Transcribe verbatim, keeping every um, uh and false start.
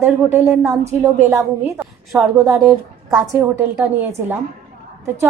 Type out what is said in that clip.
হোটেলের নাম ছিল বেলাভূমি, স্বর্গদ্বারের কাছে হোটেলটা নিয়েছিলাম। তো।